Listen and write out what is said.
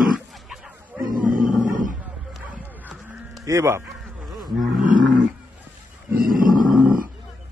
Hey baba.